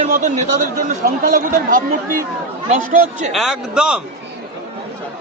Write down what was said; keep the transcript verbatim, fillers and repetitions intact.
মতন নেতাদের জন্য সংখ্যালঘুদের ভাবমূর্তি নষ্ট হচ্ছে। একদম।